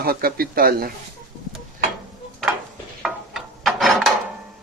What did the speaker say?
Капітальна.